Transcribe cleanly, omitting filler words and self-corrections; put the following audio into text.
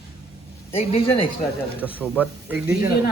एक डिश आहे ना एक्स्ट्रा. सोबत. एक डिश.